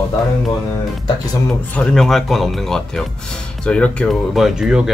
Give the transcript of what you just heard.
다른 거는 딱히 설명할 건 없는 것 같아요. 그래서 이렇게 이번 뉴욕에.